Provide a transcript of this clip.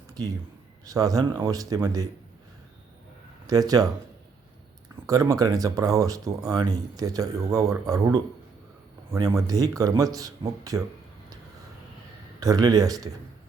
की साधन अवस्थेमध्ये त्याच्या कर्म करण्याचा प्रवाह असतो आणि त्याच्या योगावर आरूढ होण्यामध्येही कर्मच मुख्य ठरलेले असते.